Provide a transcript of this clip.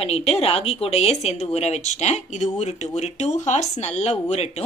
பண்ணிட்டு ராகி கூடயே சேர்ந்து ஊற வச்சுட்டேன். இது ஊறட்டும், ஒரு 2 ஹார்ஸ் நல்லா ஊறட்டும்.